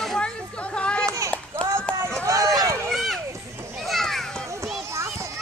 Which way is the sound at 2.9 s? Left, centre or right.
Centre.